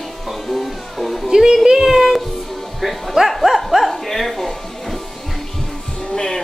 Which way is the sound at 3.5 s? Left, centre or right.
Right.